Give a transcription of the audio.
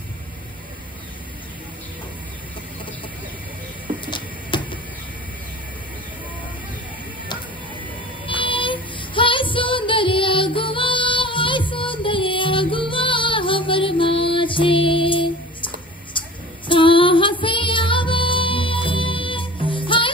हाय सुंदर अगुआ, हाय सुंदर अगुआ हमर माझे, कहाँ से आवे।